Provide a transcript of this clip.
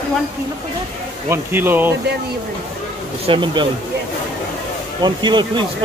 1 kilo for that? 1 kilo. The belly one. The salmon belly. Yes. 1 kilo, please.